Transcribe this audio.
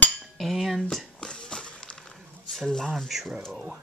And cilantro.